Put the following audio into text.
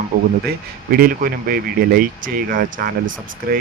പോകുന്നത്. വീഡിയോയിലേക്ക് മുമ്പ് വീഡിയോ ലൈക്ക് ചെയ്യുക, ചാനൽ സബ്സ്ക്രൈബ്.